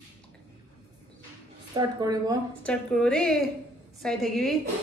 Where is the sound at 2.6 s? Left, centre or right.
Centre.